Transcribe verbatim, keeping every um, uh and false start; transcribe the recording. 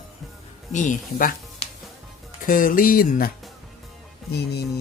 นี่เห็นปะ เคอร์ลีนนะ นี่นี่นี่